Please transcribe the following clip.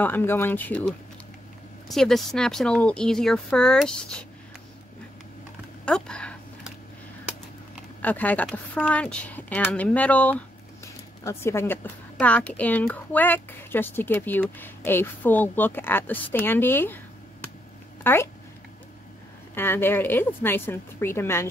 I'm going to see if this snaps in a little easier first. Oh. Okay, I got the front and the middle. Let's see if I can get the back in quick, just to give you a full look at the standee. All right. And there it is. It's nice and three-dimensional.